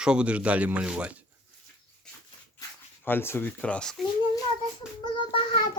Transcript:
Що будеш далі малювати? Пальцеві краски. Мені треба, щоб було багато.